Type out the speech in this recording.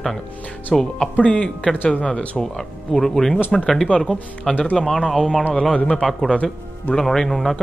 So அப்படி கிடைச்சது தான் அது. ஸோ ஒரு இன்வெஸ்ட்மெண்ட் கண்டிப்பாக இருக்கும். அந்த இடத்துல மானம் அவமானம் அதெல்லாம் எதுவுமே பார்க்கக்கூடாது. உள்ள நுழையணுன்னாக்கா.